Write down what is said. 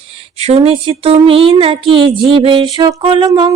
শুনেছি তুমি নাকি জীবের সকল।